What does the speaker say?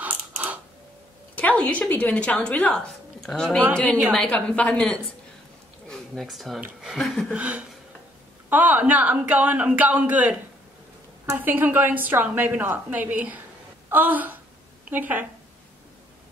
Kel, you should be doing the challenge with us. You should be doing your makeup in 5 minutes. Next time. Oh, no, I'm going good. I think I'm going strong. Maybe not. Maybe. Oh, okay.